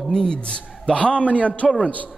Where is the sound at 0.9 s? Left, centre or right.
Left.